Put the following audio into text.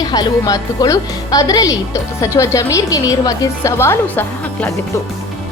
ಹಲವು ಮಾತುಗಳು ಅದರಲ್ಲಿ ಇತ್ತು. ಸಚಿವ ಜಮೀರ್ಗೆ ನೇರವಾಗಿ ಸವಾಲು ಸಹ ಹಾಕಲಾಗಿತ್ತು.